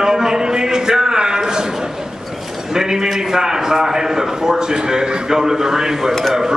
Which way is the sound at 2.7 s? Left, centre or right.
Right.